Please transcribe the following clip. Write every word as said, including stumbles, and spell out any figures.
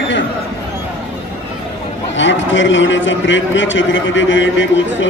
आठ थर लावण्याचा प्रयत्न छत्रपती दहीहंडी महोत्सव.